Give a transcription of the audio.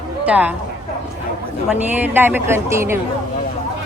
จ้ะ วันนี้ได้ไม่เกินตี 1